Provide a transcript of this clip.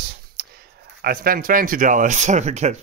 I spent $20 to get.